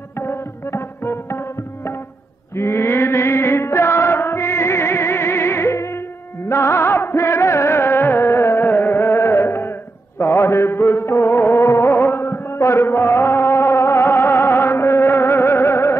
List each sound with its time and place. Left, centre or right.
0.2 s music: left